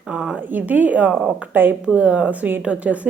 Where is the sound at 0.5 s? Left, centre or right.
Right.